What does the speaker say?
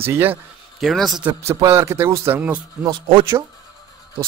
Sencilla, que una se puede dar que te gustan, unos 8.